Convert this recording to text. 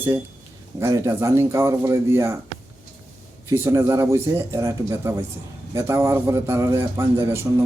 গাড়িটা জার্নিং খাওয়ার পরে দিয়া পিছনে যারা বইছে এরা একটু ব্যথা পাইছে। ব্যথা হওয়ার পরে তারা পাঞ্জাবের স্বর্ণ।